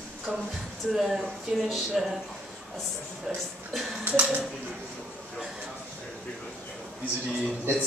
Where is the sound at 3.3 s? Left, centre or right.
Centre.